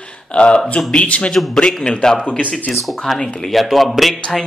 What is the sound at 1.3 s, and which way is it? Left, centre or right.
A man's voice, centre.